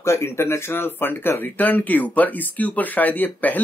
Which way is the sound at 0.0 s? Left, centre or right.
Left.